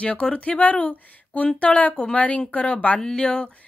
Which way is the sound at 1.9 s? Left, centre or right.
Left.